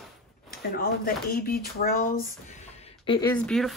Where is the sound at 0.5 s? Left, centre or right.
Left.